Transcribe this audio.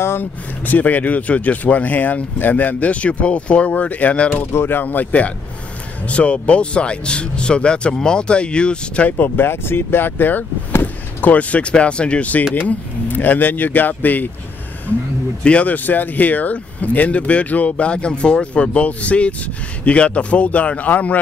See if I can do this with just one hand. And then this you pull forward and that'll go down like that. So both sides. So that's a multi-use type of back seat back there. Of course, 6 passenger seating. And then you got the other set here, individual back and forth for both seats. You got the fold down armrest.